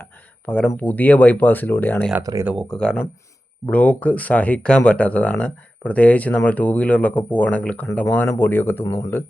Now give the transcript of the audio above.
പകരം പുതിയ ബൈപ്പാസിലൂടെയാണ് യാത്ര ചെയ്ത് പോക്ക്. കാരണം ബ്ലോക്ക് സഹിക്കാൻ പറ്റാത്തതാണ്. പ്രത്യേകിച്ച് നമ്മൾ ടൂ വീലറിലൊക്കെ പോവുകയാണെങ്കിൽ കണ്ടമാനം പൊടിയൊക്കെ തിന്നുകൊണ്ട്.